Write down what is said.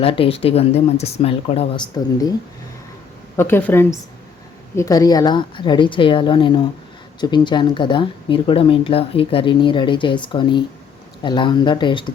టేస్టీగా ఉంది, మంచి స్మెల్ కూడా వస్తుంది. ఓకే ఫ్రెండ్స్, ఈ కర్రీ ఎలా రెడీ చేయాలో నేను చూపించాను కదా. మీరు కూడా మీ ఇంట్లో ఈ కర్రీని రెడీ చేసుకొని ఎలా ఉందో టేస్ట్.